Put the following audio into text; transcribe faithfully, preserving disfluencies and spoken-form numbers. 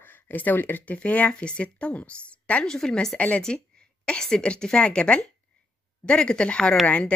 هيساوي الارتفاع في ستة ونص. تعالوا نشوف المسألة دي. احسب ارتفاع جبل، درجة الحرارة عند.